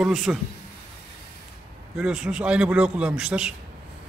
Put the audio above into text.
Borlusu. Görüyorsunuz, aynı bloğu kullanmışlar.